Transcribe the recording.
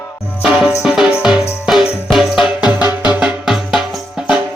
(no speech)